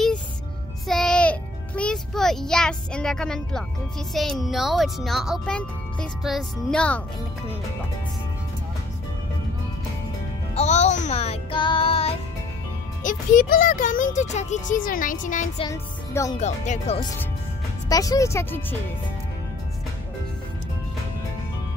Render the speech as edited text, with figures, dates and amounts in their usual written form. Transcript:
Please put yes in the comment block. If you say no, it's not open, please put no in the comment box. Oh my god. If people are coming to Chuck E. Cheese or 99 cents, don't go. They're closed. Especially Chuck E. Cheese.